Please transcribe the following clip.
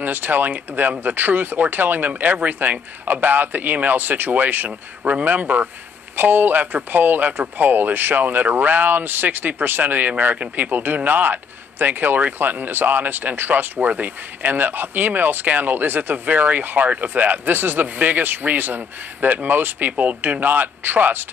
Is telling them the truth or telling them everything about the email situation. Remember, poll after poll after poll has shown that around 60% of the American people do not think Hillary Clinton is honest and trustworthy. And the email scandal is at the very heart of that. This is the biggest reason that most people do not trust.